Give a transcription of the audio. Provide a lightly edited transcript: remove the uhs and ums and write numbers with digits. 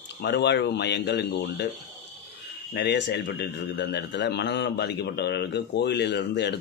மறுவாழ்வு மையங்கள் இங்கு உண்டு. நிறைய செயல்பட்டுட்டு இருக்குது அந்த இடத்துல. மனநலம் பாதிக்கப்பட்டவர்களுக்கு கோயிலிலிருந்து எடுத்து.